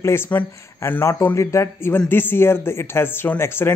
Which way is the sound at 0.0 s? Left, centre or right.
Left.